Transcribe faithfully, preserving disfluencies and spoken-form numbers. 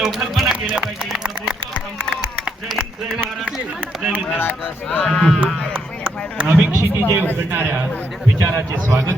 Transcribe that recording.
कल्पना केल्या पाहिजे. एवढं बोलतो, थांबतो. जय हिंद, जय महाराष्ट्र, जय विद्या. नवीन क्षितिजे उघडणाऱ्या विचाराचे स्वागत.